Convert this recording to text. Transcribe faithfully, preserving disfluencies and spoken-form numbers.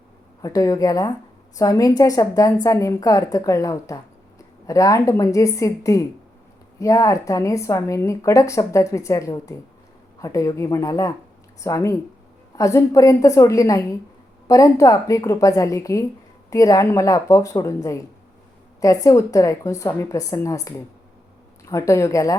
हठयोग्याला स्वामींच्या शब्दांचा नेमका अर्थ कळला होता. रांड म्हणजे सिद्धी या अर्थाने स्वामींनी कडक शब्दात विचारले होते. हठयोगी म्हणाला, स्वामी, अजूनपर्यंत सोडली नाही, परंतु आपली कृपा झाली की ती रांड मला आपोआप सोडून जाईल. त्याचे उत्तर ऐकून स्वामी प्रसन्न हसले. हठयोग्याला.